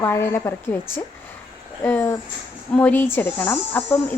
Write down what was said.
വാഴയില പെറുക്കി വെച്ച് മൊരിയിച്ചെടുക്കണം. അപ്പം.